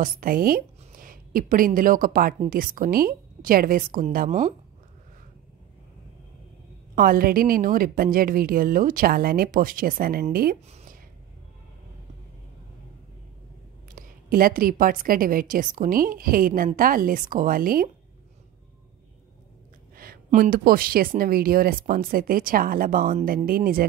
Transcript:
వస్తాయి. ఇప్పుడు ఇందులో ఒక పార్ట్ని తీసుకుని జడ వేసుకుందాము. ఆల్రెడీ నేను రిబ్బన్ జడ వీడియోలో చాలానే పోస్ట్ చేశానండి. ఇలా 3 పార్ట్స్గా డివైడ్ చేసుకుని హెయిర్నంతా అల్లేసుకోవాలి. ముందు పోస్ట్ చేసిన వీడియో రెస్పాన్స్ అయితే చాలా బాగుందండి. నిజంగా.